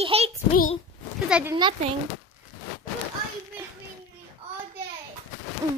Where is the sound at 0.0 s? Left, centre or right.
Right.